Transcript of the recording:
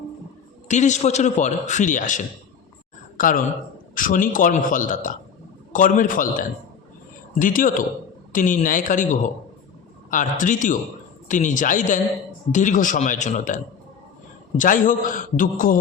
30 বছরের পর ফিরে আসেন, কারণ শনি কর্মফলদাতা, কর্মের ফল দেন। দ্বিতীয়ত, তিনি ন্যায়কারী গ্রহ। আর তৃতীয়, তিনি যাই দেন দীর্ঘ সময়ের জন্য দেন। যাই হোক, দুঃখ।